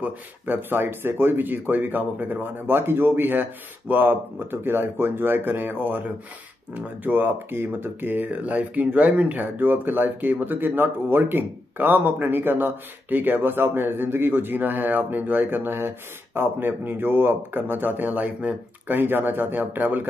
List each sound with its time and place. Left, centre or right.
0.0 s speech: right